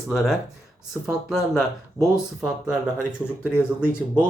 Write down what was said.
Yazılarak sıfatlarla, bol sıfatlarla, hani çocuklara yazıldığı için bol